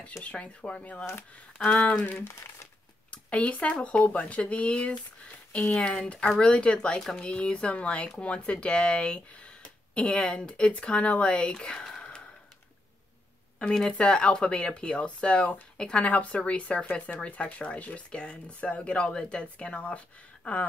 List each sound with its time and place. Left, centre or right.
0.2 s speech: left
2.2 s speech: left
3.1 s a sound: left
3.8 s speech: left
6.1 s speech: centre
6.4 s speech: left
13.6 s speech: centre